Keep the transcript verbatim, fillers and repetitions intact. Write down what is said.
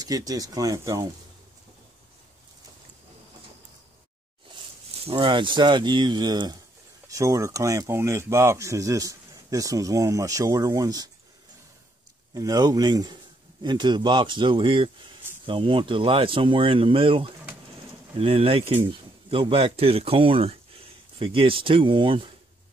Let's get this clamped on. All right, I decided to use a shorter clamp on this box because this, this one's one of my shorter ones. And the opening into the box is over here. So I want the light somewhere in the middle, and then they can go back to the corner if it gets too warm.